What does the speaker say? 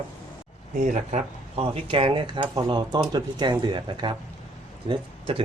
นี่แหละครับ พอพริกแกงเนี่ยครับพอเราต้มจนพริกแกงเดือดนะครับ ทีนี้จะถึง